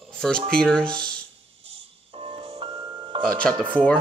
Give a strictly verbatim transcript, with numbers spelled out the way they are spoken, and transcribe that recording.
First Peter's uh, chapter four.